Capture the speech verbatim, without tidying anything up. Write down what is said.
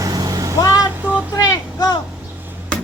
One, two, three, go!